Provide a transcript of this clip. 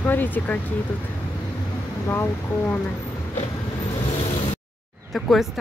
Смотрите, какие тут балконы. Такое